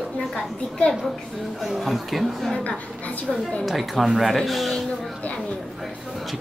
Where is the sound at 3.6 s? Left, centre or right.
Centre.